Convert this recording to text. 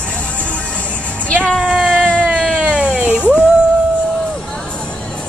Yay! Woo!